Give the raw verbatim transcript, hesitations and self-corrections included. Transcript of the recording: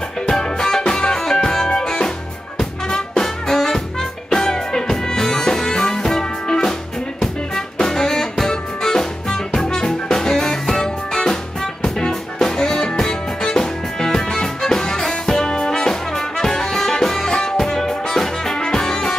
(no speech)